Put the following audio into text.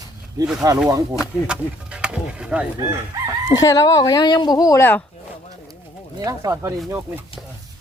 นี่ไปท่าหลวงพุ่น ใกล้พุ่น แค่เราบอกก็ยังบ่ฮู้แล้ว นี่นะสอนเขาดิยกนี่